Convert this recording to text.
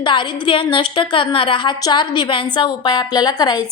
दारिद्र्य नष्ट करणारा हा 4 दिव्यांचा उपाय आपल्याला करायचा.